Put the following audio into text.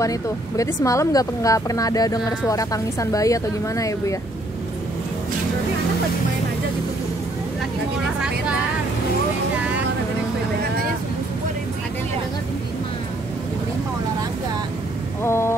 Itu berarti semalam nggak pernah ada dengar suara tangisan bayi atau gimana ya, Bu ya? Berarti anak lagi main aja gitu, Bu? Lagi mau olahraga. Sepeda. Katanya subuh-subuh ada ibu-ibu. Ada yang dengar jam 5. Jam 5 olahraga. Oh.